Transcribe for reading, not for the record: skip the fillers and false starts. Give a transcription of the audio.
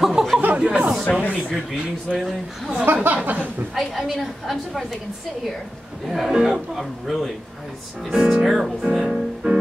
You've had so many good beatings lately. I mean, I'm surprised I can sit here. Yeah, I'm really, it's a terrible thing.